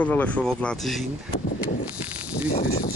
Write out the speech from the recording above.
Wel even wat laten zien. Dit is dus het